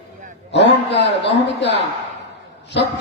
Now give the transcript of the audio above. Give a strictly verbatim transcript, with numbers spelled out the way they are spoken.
অহংকার, দহমিতা সব।